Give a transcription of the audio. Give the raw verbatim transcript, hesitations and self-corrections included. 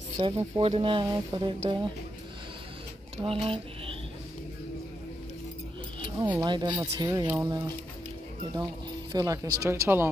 seven forty-nine for that there. Do I like? I don't like that material on there. It don't feel like it's stretch. Hold on.